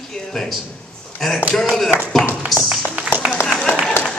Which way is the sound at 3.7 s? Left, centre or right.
Left.